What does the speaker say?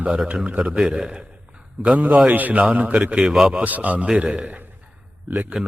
دا رٹن کردے رہے، گنگا اشنان کر کے واپس آندے رہے، لیکن۔